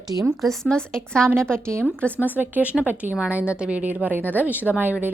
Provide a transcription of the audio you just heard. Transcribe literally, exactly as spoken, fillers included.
പറ്റിയും ക്രിസ്മസ് എക്സാമിനെ പറ്റിയും ക്രിസ്മസ് വെക്കേഷനെ പറ്റിയുമാണ് ഇന്നത്തെ വീഡിയോയിൽ പറയുന്നത്. വിശദമായ വീഡിയോയിൽ.